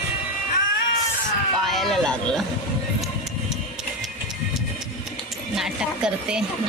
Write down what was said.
पायाला लागलं. नाटक करते.